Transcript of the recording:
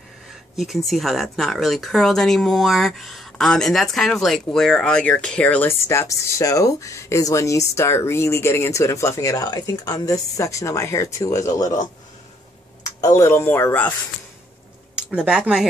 You can see how that's not really curled anymore. And that's kind of like where all your careless steps show, is when you start really getting into it and fluffing it out. I think on this section of my hair too was a little more rough. The back of my hair.